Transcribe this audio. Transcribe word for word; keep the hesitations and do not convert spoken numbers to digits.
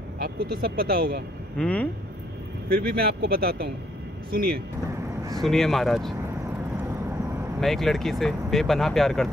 आपको तो सब पता होगा, हम्म। फिर भी मैं आपको बताता हूँ, सुनिए। सुनिए महाराज, मैं एक लड़की से बेपनाह प्यार करता।